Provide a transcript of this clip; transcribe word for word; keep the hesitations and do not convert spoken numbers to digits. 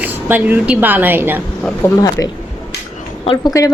মানে রুটি বানাই না ওরকমভাবে, অল্প করে।